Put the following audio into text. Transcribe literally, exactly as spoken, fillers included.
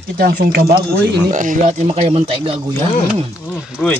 Kita langsung coba gue ini tuh lihat ini kayak mentega gue ya. Hmm. Gue.